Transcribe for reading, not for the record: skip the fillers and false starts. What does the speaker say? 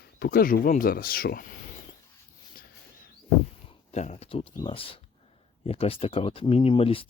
Покажу вам зараз, що. Так, тут в нас якась така от мінімалістична.